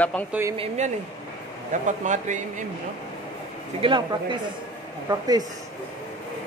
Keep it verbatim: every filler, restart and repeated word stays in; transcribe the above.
Pang two millimeters yan eh. Dapat mga three millimeters, no? Sige lang, practice. Practice.